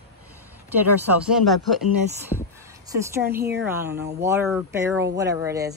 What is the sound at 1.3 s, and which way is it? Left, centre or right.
Speech, centre.